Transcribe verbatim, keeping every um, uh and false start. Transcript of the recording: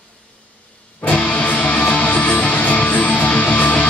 (no speech)